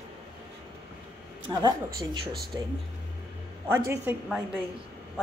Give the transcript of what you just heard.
Now that looks interesting. I do think maybe.